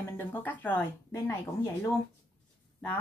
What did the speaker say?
Mình đừng có cắt rời, bên này cũng vậy luôn. Đó.